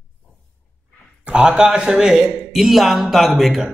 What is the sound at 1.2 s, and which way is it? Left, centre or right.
Speech, centre.